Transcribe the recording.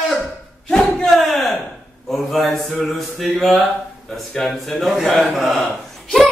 Schenken! Und weil es so lustig war, das Ganze noch einmal.